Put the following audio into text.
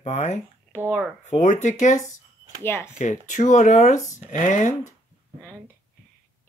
Buy Four. Four tickets? Yes. Okay, two adults and